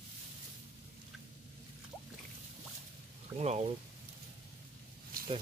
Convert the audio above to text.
Khổng lồ luôn.